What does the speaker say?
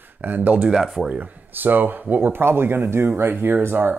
And they'll do that for you. So what we're probably gonna do right here is our